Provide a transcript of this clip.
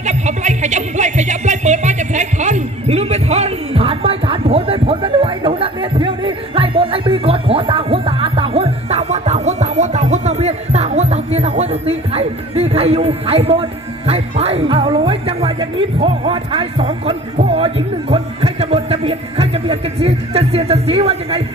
ขับไล่ขยับไล่ขยับไล่เปิดมาจะแทงทันหรือไม่ทัน ผ่านไม่ผ่านผลไม่ผลไม่ด้วยหนูนักเรียนเที่ยวนี้ไล่บนไล่บีกอดขอต่างคนต่างต่างคนต่างว่าต่างคนต่างว่าต่างคนต่างเบียดต่างคนต่างเสียต่างคนต่างสีใครนี่ใครอยู่ใครบนใครไป เอาเลยจังหวะอย่างนี้พอชายสองคนพอหญิงหนึ่งคนใครจะบดจะเบียดใครจะเบียดจะสีจะเสียจะสีว่ายังไง